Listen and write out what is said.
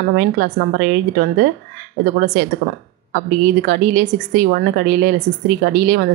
அந்த main clause நம்பரை எழுதிட்டு வந்து இது கூட சேர்த்துக்கணும். அப்படி இதுக்கு அடியிலே 631க்கு அடியிலே இல்லை 63க்கு அடியிலே வந்து.